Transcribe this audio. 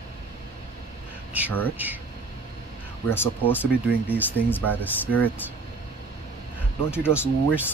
Church, we are supposed to be doing these things by the Spirit. Don't you just wish